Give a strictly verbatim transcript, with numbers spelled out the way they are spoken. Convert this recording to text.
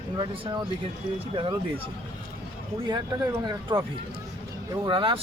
ইনভাইটেশনও দেখে দিয়েছি, ব্যানারও দিয়েছি। কুড়ি হাজার টাকা এবং একটা ট্রফি এবং রানার্স।